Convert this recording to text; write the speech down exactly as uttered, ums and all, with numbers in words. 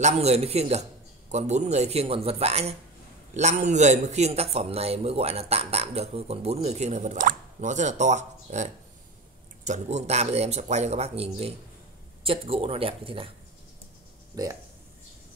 Năm người mới khiêng được, còn bốn người khiêng còn vật vã nhé. Năm người mới khiêng tác phẩm này mới gọi là tạm tạm được thôi, còn bốn người khiêng là vật vã, nó rất là to. Đấy. Chuẩn của Hương ta. Bây giờ em sẽ quay cho các bác nhìn cái chất gỗ nó đẹp như thế nào. Đây ạ.